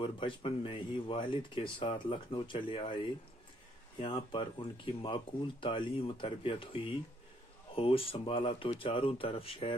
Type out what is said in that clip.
और बचपन में ही वालिद के साथ लखनऊ चले आए। यहाँ पर उनकी माकूल तालीम व तरबियत हुई। होश संभाला तो चारों तरफ शहर।